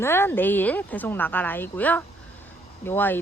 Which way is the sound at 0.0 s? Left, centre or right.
Centre.